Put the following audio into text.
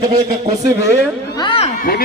ಬೇಕ ಕುಸಿಬಿ.